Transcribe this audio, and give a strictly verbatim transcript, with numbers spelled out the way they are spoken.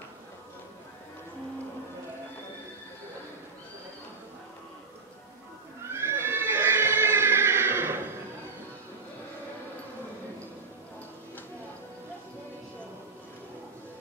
(no speech)